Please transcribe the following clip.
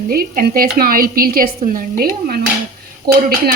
ఎంత వేసినా oil peel చేస్తుందండి. మనం కూర ఉడికిన.